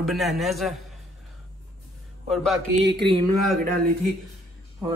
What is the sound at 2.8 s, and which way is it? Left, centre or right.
Speech, right.